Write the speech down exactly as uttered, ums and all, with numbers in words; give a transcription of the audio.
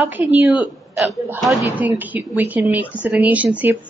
How can you, uh, how do you think you- we can make desalination safe?